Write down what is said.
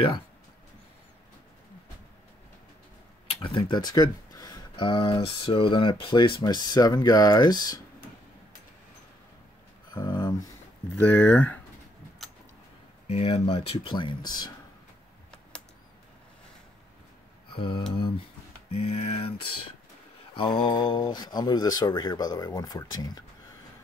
Yeah. I think that's good. So then I place my 7 guys there and my 2 planes. And I'll move this over here, by the way, 114.